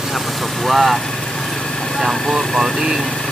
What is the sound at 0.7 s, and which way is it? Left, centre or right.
Speech, centre.